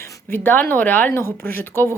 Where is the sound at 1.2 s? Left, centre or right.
Left.